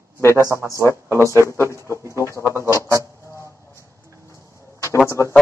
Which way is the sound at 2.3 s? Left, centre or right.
Left.